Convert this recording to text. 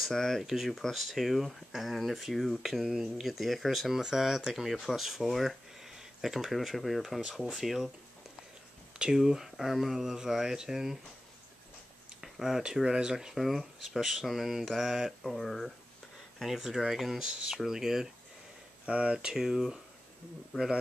That gives you +2, and if you can get the Icarus in with that, that can be a +4. That can pretty much wipe out your opponent's whole field. 2 Arma Laevatein. 2 Red Eyes Darkness Metal. Special summon that or any of the dragons. It's really good. 2 Red Eyes.